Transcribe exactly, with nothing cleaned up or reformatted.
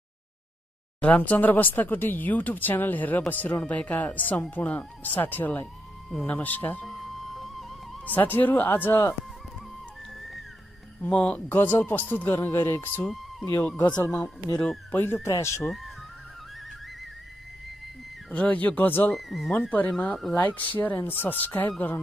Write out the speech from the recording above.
Ramchandra Bastakoti YouTube channel हेरेर बसिरहनुभएका सम्पूर्ण साथीहरूलाई नमस्कार। साथीहरू, आज म गजल प्रस्तुत गर्न गइरहेको छु। यो गजलमा मेरो पहिलो प्रयास हो र यो गजल मन परेमा like, share and subscribe गर्न।